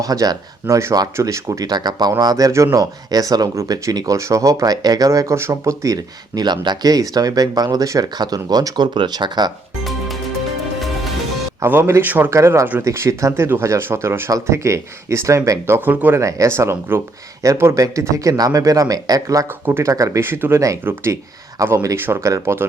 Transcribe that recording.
9,948 কোটি টাকা পাওনা আদায়ের জন্য এস আলম গ্রুপের চিনিকল সহ প্রায় 11 একর সম্পত্তির নিলাম ডাকে ইসলামী ব্যাংক বাংলাদেশের খাতুনগঞ্জ কর্পোরেট শাখা। আওয়ামী লীগ সরকারের রাজনৈতিক সিদ্ধান্তে 2017 সাল থেকে ইসলামী ব্যাংক দখল করে নেয় এস আলম গ্রুপ। এরপর ব্যাংকটি থেকে নামে বেনামে 1 লাখ কোটি টাকার বেশি তুলে নেয় গ্রুপটি। আওয়ামী লীগ সরকারের পতনের